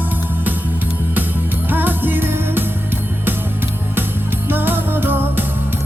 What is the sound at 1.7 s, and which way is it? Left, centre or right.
Music, right.